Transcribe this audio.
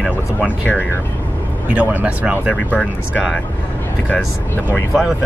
With the one carrier, you don't want to mess around with every bird in the sky, because the more you fly with